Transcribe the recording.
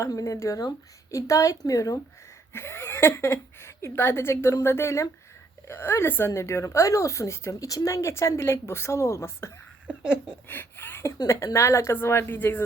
Tahmin ediyorum. İddia etmiyorum. İddia edecek durumda değilim. Öyle zannediyorum. Öyle olsun istiyorum. İçimden geçen dilek bu. Salı olması. Ne alakası var diyeceksiniz.